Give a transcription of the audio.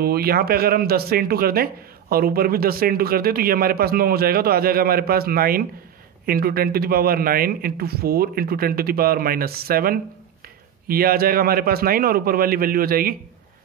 तो यहाँ पे अगर हम 10 से इंटू कर दें और ऊपर भी 10 से इंटू कर दें तो ये हमारे पास 9 हो जाएगा। तो आ जाएगा हमारे पास 9 into 10 to the power 9 into 4 into 10 to the power -7, ये आ जाएगा हमारे पास 9 और ऊपर वाली वैल्यू हो जाएगी।